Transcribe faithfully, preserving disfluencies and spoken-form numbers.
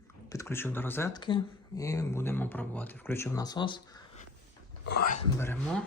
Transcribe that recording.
Підключив до розетки і будемо пробувати. Включив насос. Ой, беремо.